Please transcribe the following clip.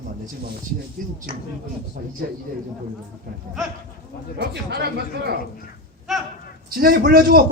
내 지금 막 진영이 계속 지금 이제 좀 보여줘. 진영이 벌려주고.